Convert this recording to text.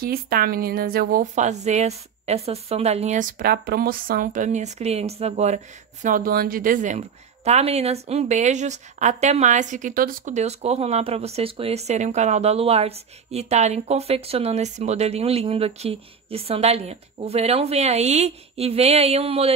Aqui está, meninas, eu vou fazer essas sandalinhas para promoção para minhas clientes agora, no final do ano de dezembro. Tá, meninas? Um beijo, até mais, fiquem todos com Deus, corram lá para vocês conhecerem o canal da Luartes e estarem confeccionando esse modelinho lindo aqui de sandalinha. O verão vem aí e vem aí um modelinho.